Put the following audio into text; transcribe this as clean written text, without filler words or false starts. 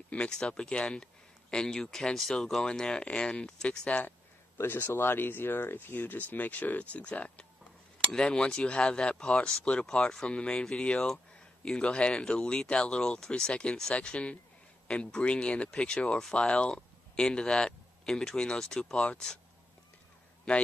mixed up again, and you can still go in there and fix that, but it's just a lot easier if you just make sure it's exact. Then once you have that part split apart from the main video, you can go ahead and delete that little 3-second section and bring in the picture or file into that in between those two parts. Now